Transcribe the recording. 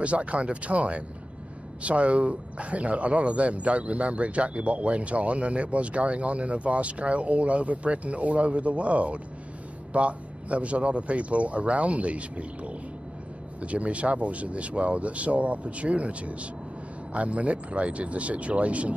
It was that kind of time. So, you know, a lot of them don't remember exactly what went on, and it was going on in a vast scale all over Britain, all over the world. But there was a lot of people around these people, the Jimmy Saviles of this world, that saw opportunities and manipulated the situation.